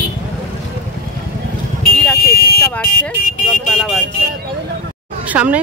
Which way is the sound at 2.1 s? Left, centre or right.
Left.